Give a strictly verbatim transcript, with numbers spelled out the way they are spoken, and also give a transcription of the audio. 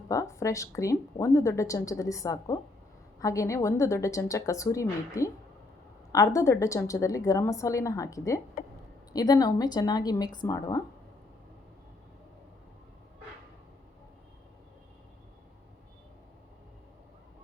Fresh cream ಒಂದು ದೊಡ್ಡ ಚಮಚದಲ್ಲಿ ಸಾಕು. ಹಾಗೆಯೇ ಒಂದು ದೊಡ್ಡ ಚಮಚ ಕಸೂರಿ ಮೇಥಿ, ಅರ್ಧ ದೊಡ್ಡ ಚಮಚದಲ್ಲಿ ಗರಂ ಮಸಾಲೆನ ಹಾಕಿದೆ. ಇದನ್ನು ಒಮ್ಮೆ ಚೆನ್ನಾಗಿ ಮಿಕ್ಸ್ ಮಾಡುವ.